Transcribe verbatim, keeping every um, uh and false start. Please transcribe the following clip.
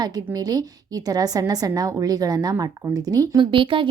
ಆಗಿದ್ಮೇಲೆ ಈ ಥರ ಸಣ್ಣ ಸಣ್ಣ ಉಳ್ಳಿಗಳನ್ನು ಮಾಡ್ಕೊಂಡಿದ್ದೀನಿ. ನಿಮಗೆ ಬೇಕಾಗಿ.